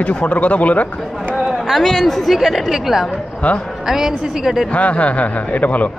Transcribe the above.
কিছু ফটোর কথা বলে রাখ। আমি এনসিসি ক্যাডেট লিখলাম। হ্যাঁ, আমি এনসিসি ক্যাডেট। হ্যাঁ হ্যাঁ হ্যাঁ হ্যাঁ, এটা ভালো।